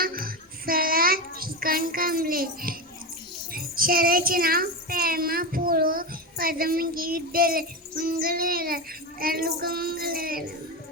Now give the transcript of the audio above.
सळा श्रीकांत कांबळे. शाळेचे नाव प्रेमा पूर्व प्राथमिक विद्यालय, मंगळवेढा, तालुका मंगळवेढा.